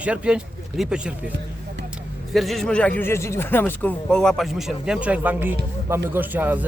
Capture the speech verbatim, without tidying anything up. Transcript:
Sierpień, lipiec, sierpień. Stwierdziliśmy, że jak już jeździliśmy na Myszków, połapaliśmy się w Niemczech, w Anglii, mamy gościa ze